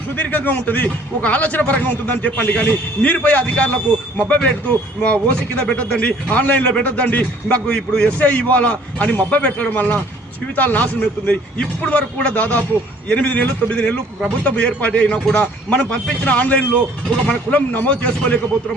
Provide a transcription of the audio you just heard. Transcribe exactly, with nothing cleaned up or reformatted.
సుదీర్ఘంగా ఉంటుంది, ఒక ఆలోచన పరంగా ఉంటుందని చెప్పండి. కానీ మీరు పోయి అధికారులకు మబ్బ పెడుతూ మా ఓసీ కింద పెట్టొద్దండి, ఆన్లైన్లో పెట్టొద్దండి, మాకు ఇప్పుడు ఎస్ఐ ఇవ్వాలా అని మబ్బ పెట్టడం వల్ల జీవితాలు నాశనం అవుతుంది. ఇప్పుడు వరకు కూడా దాదాపు ఎనిమిది నెలలు తొమ్మిది నెలలు ప్రభుత్వం ఏర్పాటు అయినా కూడా మనం పంపించిన ఆన్లైన్లో ఒక మన కులం నమోదు చేసుకోలేకపోతున్నాం.